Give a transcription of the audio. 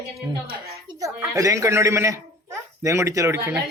ಅದು ಹೆಂಗ್ ಕಣ್ಣು ನೋಡಿ ಮನೆ, ಹೆಂಗ್ ಹೊಡಿತಿಲ್ಲ ಹೊಡಿಕಣ್ಣ.